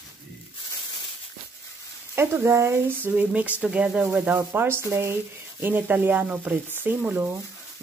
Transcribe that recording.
Eto guys, we mix together with our parsley, in Italiano prezzemolo.